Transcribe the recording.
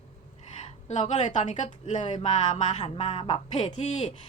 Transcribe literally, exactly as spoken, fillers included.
เราก็เลยตอนนี้ก็เลยมามาหันมาแบบเพจที่